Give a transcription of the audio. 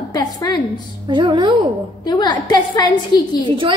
Best friends. I don't know. They were like best friends, Kiki. If you join